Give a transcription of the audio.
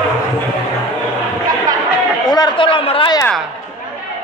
Ular Tola Maraya.